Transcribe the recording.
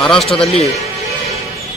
ಮಹಾರಾಷ್ಟ್ರದಲ್ಲಿ.